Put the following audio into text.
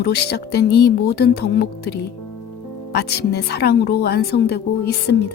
시작된 이 모든 덕목들이 마침내 사랑으로 완성되고 있습니다.